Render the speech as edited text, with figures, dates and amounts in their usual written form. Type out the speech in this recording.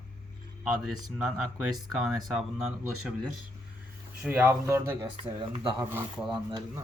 adresimden, Aquarist Kaan hesabından ulaşabilir. Şu yavruları da gösterelim, daha büyük olanlarını.